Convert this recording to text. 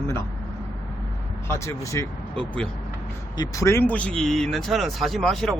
합니다. 하체 부식 없고요. 이 프레임 부식이 있는 차는 사지 마시라고.